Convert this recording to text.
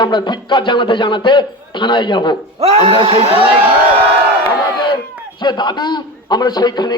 আমরা ধিক্কার জানাতে জানাতে থানায় যাব। আমরা সেই থানায় গিয়ে আমাদের যে দাবি আমরা সেইখানে।